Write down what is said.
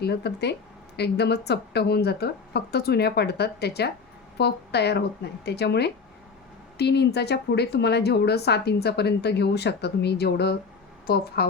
तर ते एकदमच चपटं होऊन जातं, फक्त चुन्या पडतात, त्याच्या पफ तयार होत नाही. त्याच्यामुळे 3 इंचाच्या पुढे तुम्हाला जेवढं 7 इंचापर्यंत घेऊ शकता तुम्ही, जेवढं पफ हवं.